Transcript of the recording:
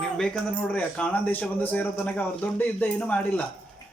ನೀವು ಬೇಕಂದ್ರೆ ನೋಡ್ರಿ, ಆ ಕಾನಾನ್ ದೇಶ ಬಂದು ಸೇರೋ ತನಕ ಅವ್ರು ದೊಡ್ಡ ಯುದ್ಧ ಏನು ಮಾಡಿಲ್ಲ.